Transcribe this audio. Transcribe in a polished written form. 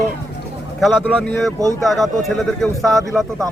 খেলাধুলা নিয়ে বহুত আগাতো, ছেলেদেরকে উৎসাহ দিলাতো।